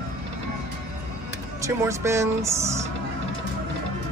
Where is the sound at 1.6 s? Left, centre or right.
Centre.